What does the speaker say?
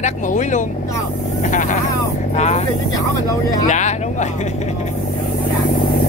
Đất mũi luôn. À. Đi nhỏ mình luôn vậy hả? Dạ đúng rồi.